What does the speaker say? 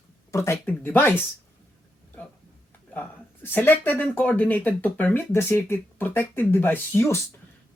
Protective device. Selected and coordinated to permit the circuit protective device used.